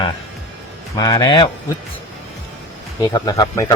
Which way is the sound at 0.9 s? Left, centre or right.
Centre.